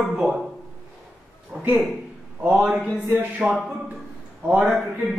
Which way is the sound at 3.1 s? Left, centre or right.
Right.